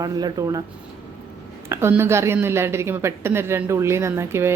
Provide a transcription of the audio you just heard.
ആണല്ലോ ടൂണ. ഒന്നും കറിയൊന്നും ഇല്ലാണ്ടിരിക്കുമ്പോൾ പെട്ടെന്ന് രണ്ട് ഉള്ളി നന്നാക്കി.